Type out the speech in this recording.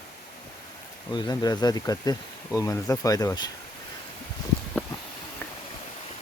O yüzden biraz daha dikkatli olmanızda fayda var.